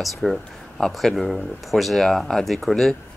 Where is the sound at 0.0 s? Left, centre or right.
Centre.